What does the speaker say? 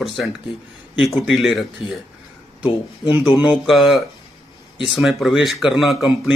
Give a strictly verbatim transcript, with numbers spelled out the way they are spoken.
Percent की equity ले रखी है। तो उन दोनों का इसमें प्रवेश करना कंपनी।